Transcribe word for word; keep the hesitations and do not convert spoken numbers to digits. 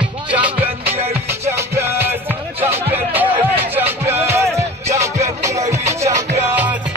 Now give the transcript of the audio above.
Champion, we are champion. Champion, we are champion. Champion, we are champion.